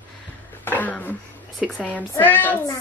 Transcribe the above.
6 a.m. service.